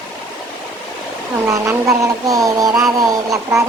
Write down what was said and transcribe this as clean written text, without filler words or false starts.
உங்கள் நண்பர்களுக்கு இது ஏதாவது இதில்.